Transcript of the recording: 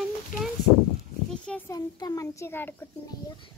Friends, fishes ఎంత మంచిగా ఆడుకుంటున్నాయో.